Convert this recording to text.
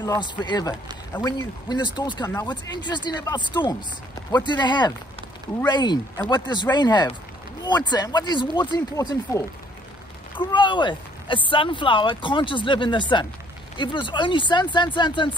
Last forever. And when the storms come, now what's interesting about storms, what do they have? Rain. And what does rain have? Water. And what is water important for? Growth. A sunflower can't just live in the sun. If it was only sun, sun, sun, sun,